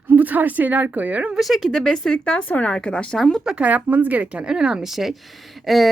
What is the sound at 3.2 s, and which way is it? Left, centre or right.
Speech, centre.